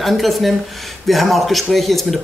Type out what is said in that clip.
Angriff nimmt. Wir haben auch Gespräche jetzt mit der